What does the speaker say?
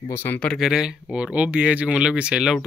वो संपर्क करे। और वो भी है जो मतलब कि सेल आउट।